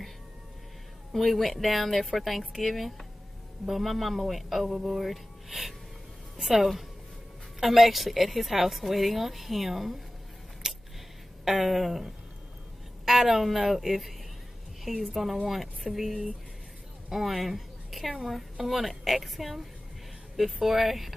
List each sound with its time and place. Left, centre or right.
1.1 s a woman's voice: centre
10.6 s a sound: centre
11.4 s a woman's voice: centre
20.6 s a woman's voice: centre